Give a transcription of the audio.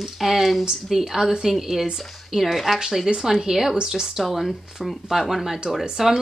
And the other thing is, you know, actually this one here was just stolen by one of my daughters. So I'm